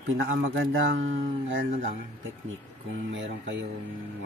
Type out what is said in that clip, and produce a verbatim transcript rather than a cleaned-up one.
Pinakamagandang ano lang technique kung meron kayong.